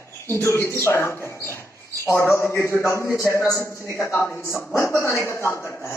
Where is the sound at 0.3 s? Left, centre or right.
Left.